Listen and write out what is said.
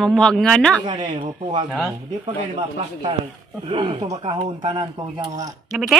Mamuhag nga na. Gani mo puhag mo. Di pa gani ma-plaster. Ito makahon tanan tong iyang mga Gamit.